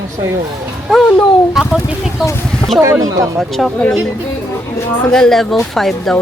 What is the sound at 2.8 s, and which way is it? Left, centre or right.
Speech, right.